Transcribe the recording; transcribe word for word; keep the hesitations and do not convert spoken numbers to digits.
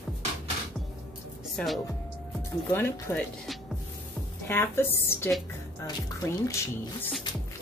So I'm gonna put half a stick of cream cheese.